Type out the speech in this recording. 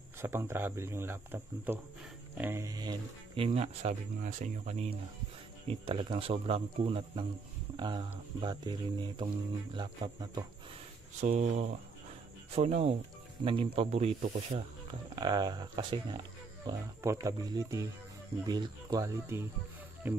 Sa pang travel yung laptop na to. And yun nga, sabi ko nga sa inyo kanina, eh, talagang sobrang kunat ng battery nitong laptop na to. So for now, naging paborito ko siya kasi nga portability, build quality, yung